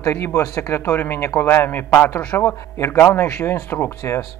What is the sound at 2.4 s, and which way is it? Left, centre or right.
Speech, left.